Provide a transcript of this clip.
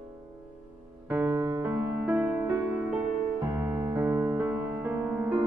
(no speech)